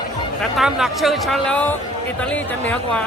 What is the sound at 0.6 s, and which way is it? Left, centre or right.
Speech, centre.